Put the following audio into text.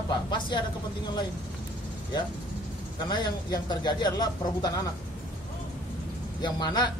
Pasti ada kepentingan lain, ya. Karena yang terjadi adalah perebutan anak. Yang mana